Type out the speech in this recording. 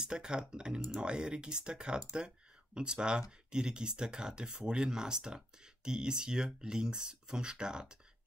Registerkarten eine neue Registerkarte, und zwar die Registerkarte Folienmaster. Die ist hier links vom Start.